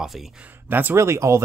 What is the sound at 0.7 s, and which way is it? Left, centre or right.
Speech, right.